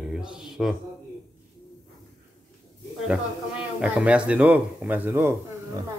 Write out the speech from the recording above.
Isso. Aí começa de novo? Começa de novo? Uhum.